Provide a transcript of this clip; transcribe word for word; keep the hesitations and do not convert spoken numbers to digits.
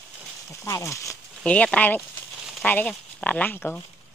Trai đây. Nghĩ trai mấy. Trai đấy chứ. Bạn lại cô.